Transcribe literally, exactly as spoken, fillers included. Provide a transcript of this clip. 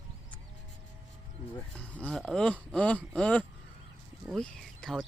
เออเออเออเออ อุ้ยเท่า